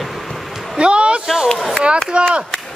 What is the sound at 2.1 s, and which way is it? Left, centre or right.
Speech, right.